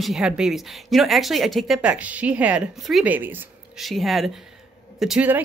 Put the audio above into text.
She had babies. You know, actually, I take that back. She had 3 babies. She had the 2 that I